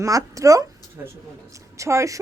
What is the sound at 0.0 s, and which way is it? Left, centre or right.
Speech, right.